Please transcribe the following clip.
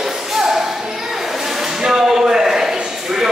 No way. Here we go.